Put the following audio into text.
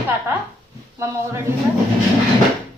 आता मम्मा ओरडली तर.